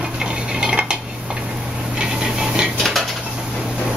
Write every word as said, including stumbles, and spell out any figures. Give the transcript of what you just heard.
(no speech)